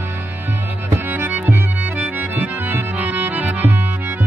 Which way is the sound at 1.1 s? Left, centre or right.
Right.